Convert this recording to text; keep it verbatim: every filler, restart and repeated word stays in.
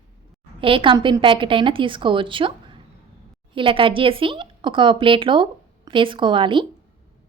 ఏ company packet అయినా తీసుకోవచ్చు. ఇలా కట్ చేసి ఒక ప్లేట్లో వేసుకోవాలి.